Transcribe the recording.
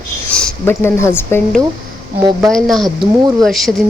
But ನನ್ನ husband ಮೊಬೈಲ್ನ 13 ವರ್ಷದಿಂದ.